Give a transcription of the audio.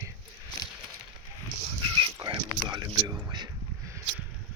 Так що шукаємо далі, дивимось.